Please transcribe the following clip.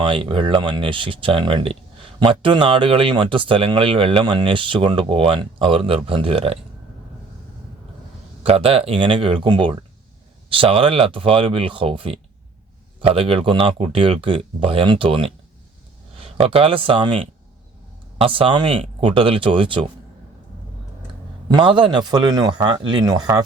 വെള്ളം അന്വേഷിക്കാൻ വേണ്ടി മറ്റു നാടുകളിൽ മറ്റു സ്ഥലങ്ങളിൽ വെള്ളം അന്വേഷിച്ചു കൊണ്ടുപോവാൻ അവർ നിർബന്ധിതരായി. കഥ ഇങ്ങനെ കേൾക്കുമ്പോൾ ഷറൽ അത്ഫാലു ബിൽ ഖൗഫി, കഥ കേൾക്കുന്ന ആ കുട്ടികൾക്ക് ഭയം തോന്നി. വക്കാല സാമി, ആ സാമി കൂട്ടത്തിൽ ചോദിച്ചു, മാതാ നഫലു നുഹ ലി.